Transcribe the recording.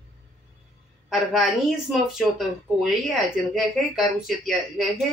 Организма, все такое, Е1 ГГ, карусет я ГГ.